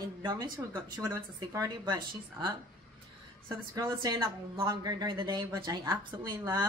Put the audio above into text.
Normally she would have went to sleep already, but she's up. So this girl is staying up longer during the day, which I absolutely love.